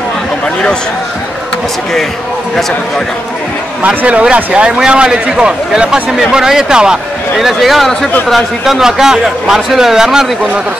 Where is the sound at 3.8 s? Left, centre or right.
Right.